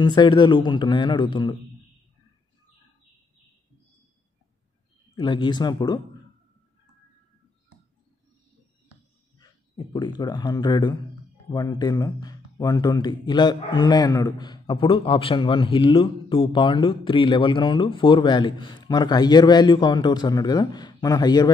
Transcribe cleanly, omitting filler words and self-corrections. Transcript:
Inside the loop ఉంటున్నాయని అడుగుతుండు. ఇలా గీసినప్పుడు ఇప్పుడు ఇక్కడ 100, 110, 120 ఇలా ఉన్నాయన్నాడు. అప్పుడు option 1 hill, 2 pond, 3 level ground, 4 valley. మనకు higher value contours అన్నాడు కదా, మనం హయ్యర్.